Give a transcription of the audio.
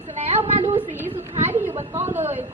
เสร็จแล้วมาดูสีสุดท้ายที่อยู่บนโต๊ะเลย